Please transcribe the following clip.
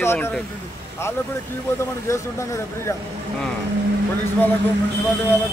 ఉంటుంది. వాళ్ళకు కూడా కీ పోతే మనం చేస్తుంటాం కదా ఫ్రీగా, పోలీసు వాళ్ళకు, మున్సిపాలిటీ వాళ్ళకు.